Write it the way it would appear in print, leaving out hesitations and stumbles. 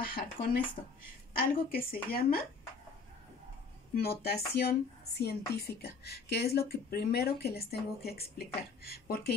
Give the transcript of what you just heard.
Trabajar con esto, algo que se llama notación científica, que es lo que primero que les tengo que explicar, porque